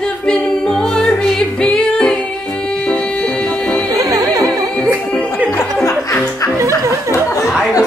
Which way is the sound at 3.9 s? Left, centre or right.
Right.